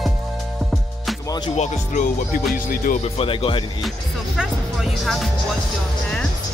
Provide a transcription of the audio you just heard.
So why don't you walk us through what people usually do before they go ahead and eat? So first of all, you have to wash your hands.